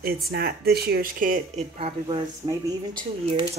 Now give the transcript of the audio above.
It's not this year's kit. It probably was maybe even 2 years.